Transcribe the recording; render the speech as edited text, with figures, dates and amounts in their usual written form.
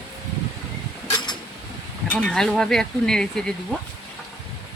এখন ভালোভাবে একটু নেড়ে চেড়ে দিব।